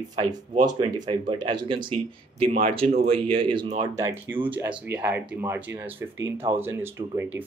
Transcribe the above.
Was 25, but as you can see, the margin over here is not that huge, as we had the margin as 15,000 is to 25.